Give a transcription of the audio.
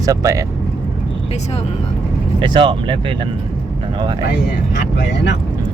28 ไปซ่อมบ่ ไปซ้อมแล้วไปนั่นเอาไว้ ไปหัดไว้แล้วเนาะ.